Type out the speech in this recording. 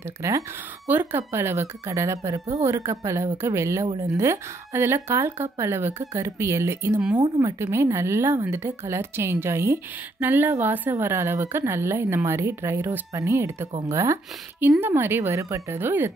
எடுத்துக்கிறேன். ஒரு கப் அளவுக்கு கடலைப்பருப்பு, ஒரு கப் அளவுக்கு வெள்ளை உளுந்து, அதில் 1/4 கப் அளவுக்கு கருப்பு எள்ளு. இந்த மூணு மட்டுமே நல்லா வந்துட்டு கலர் சேஞ்ச் ஆகி நல்லா வாசம் வர அளவுக்கு நல்லா இந்த மாதிரி ட்ரை ரோஸ்ட் பண்ணி எடுத்துக்கோங்க. இந்த மாதிரி வறுபட்டதும் இதை